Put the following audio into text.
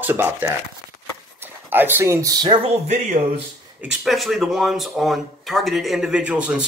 About that. I've seen several videos, especially the ones on targeted individuals and